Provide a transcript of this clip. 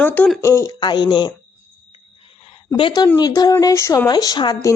নতুন এই আইনে বেতন নির্ধারণের সময় 7 দিন।